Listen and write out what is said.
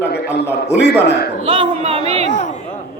আগে আল্লাহর ওলি বানায় কবর। আল্লাহুম্মা আমিন।